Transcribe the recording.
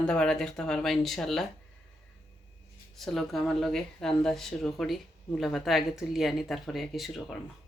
বাড়া দেখতে পারবা ইনশাল্লাহ। চলো আমার লগে রান্দা শুরু করি। মূলা পাতা আগে তুলিয়ে আনি, তারপরে একে শুরু করবো।